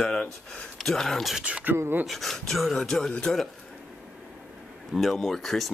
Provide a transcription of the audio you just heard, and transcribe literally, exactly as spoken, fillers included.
No more Christmas.